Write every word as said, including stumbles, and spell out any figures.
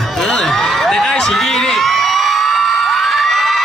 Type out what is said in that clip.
เออในไอฉีอี้นี่